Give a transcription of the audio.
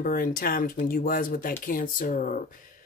In times when you was with that cancer or